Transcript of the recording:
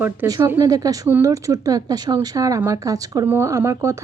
স্বপ্নে দেখা সুন্দর ছোট্ট একটা সংসার, আমার কাজকর্ম, আমার কথা।